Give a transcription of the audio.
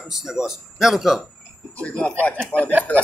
Com esse negócio. Né, Lucão? Vocês, dona Fátima, parabéns pela